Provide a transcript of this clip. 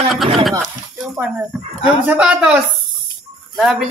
Yung sapatos. Nabili.